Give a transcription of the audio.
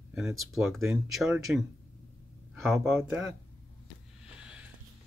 And it's plugged in charging. How about that?